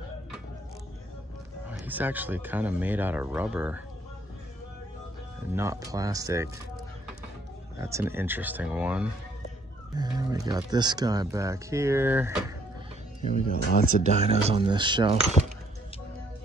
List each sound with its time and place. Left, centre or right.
1.7 s speech: centre
5.5 s speech: centre
7.8 s speech: centre
13.7 s speech: left
14.2 s speech: centre